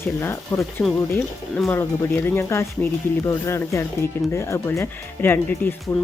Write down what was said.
കുറച്ചും കൂടി മുളക് പൊടി, അത് ഞാൻ കാശ്മീരി ചില്ലി പൗഡറാണ് ചേർത്തിരിക്കുന്നത്. അതുപോലെ 2 ടീസ്പൂൺ.